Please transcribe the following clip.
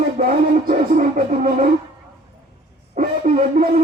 దానం చేసినంత పుణ్యము, కోటి యజ్ఞములు.